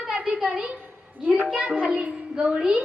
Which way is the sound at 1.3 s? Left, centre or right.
Centre.